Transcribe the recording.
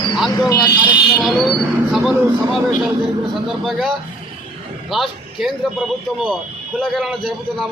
ఆందోళన కార్యక్రమాలు, సభలు, సమావేశాలు జరిపిన సందర్భంగా కేంద్ర ప్రభుత్వము కులగణన జరుపుతున్నాము.